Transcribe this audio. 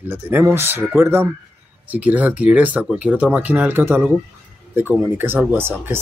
La tenemos, recuerda, si quieres adquirir esta o cualquier otra máquina del catálogo, te comunicas al WhatsApp que